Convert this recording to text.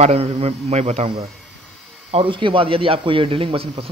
बारे में भी मैं बताऊंगा। और उसके बाद यदि आपको ये ड्रिलिंग मशीन पसंद।